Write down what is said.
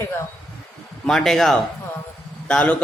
गाव. माटेगाव. हो. तालुका.